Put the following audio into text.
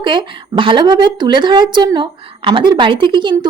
ভালোভাবে তুলে ধরার জন্য আমাদের বাড়ি থেকে কিন্তু।